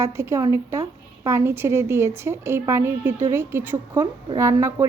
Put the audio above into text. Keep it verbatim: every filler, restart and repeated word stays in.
থেকে অনেকটা পানি ছেড়ে দিয়েছে। এই পানির ভিতরেই কিছুক্ষণ রান্না করে।